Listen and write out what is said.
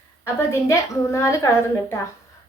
അപ്പോൾ ഇതിന്റെ 3-4 കളറുണ്ട് കേട്ടോ.